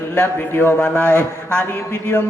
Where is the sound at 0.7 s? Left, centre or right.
Centre.